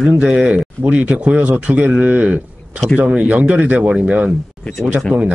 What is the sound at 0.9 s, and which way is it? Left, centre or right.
Speech, right.